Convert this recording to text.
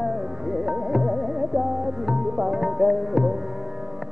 ये प्यारी पागल हो।